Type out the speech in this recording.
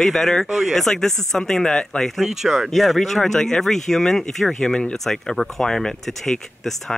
Better. Oh yeah. It's like this is something that like I think, recharge. Yeah, recharge. Like every human, if you're a human, it's like a requirement to take this time.